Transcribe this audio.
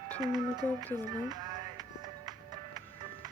Tümünü gör diyelim.